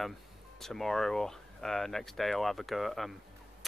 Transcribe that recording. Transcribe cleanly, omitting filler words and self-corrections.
Tomorrow or next day I'll have a go at